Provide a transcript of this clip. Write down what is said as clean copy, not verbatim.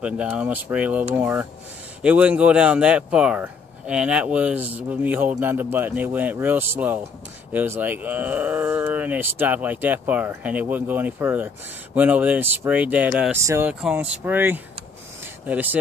And down. I'm gonna spray a little more. It wouldn't go down that far, and that was with me holding on the button. It went real slow. It was like, and it stopped like that far, and it wouldn't go any further. Went over there and sprayed that silicone spray. Let it sit.